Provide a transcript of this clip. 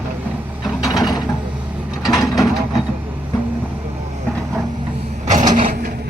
(no speech)